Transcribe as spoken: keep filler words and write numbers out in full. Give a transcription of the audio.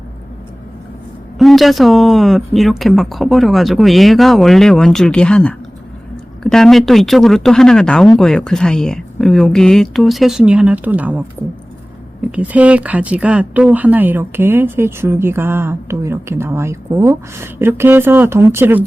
혼자서 이렇게 막 커버려가지고 얘가 원래 원줄기 하나, 그 다음에 또 이쪽으로 또 하나가 나온 거예요. 그 사이에. 그리고 여기 또 새순이 하나 또 나왔고, 이렇게 세 가지가 또 하나 이렇게 세 줄기가 또 이렇게 나와 있고, 이렇게 해서 덩치를.